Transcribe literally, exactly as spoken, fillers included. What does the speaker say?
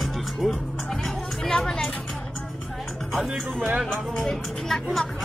Das ist gut. Ich bin aber nicht. Andi, guck mal her, lach mal. Knack, knack.